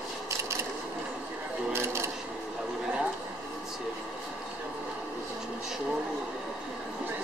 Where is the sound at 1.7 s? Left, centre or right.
Right.